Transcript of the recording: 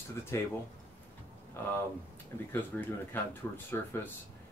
To the table, and because we were doing a contoured surface,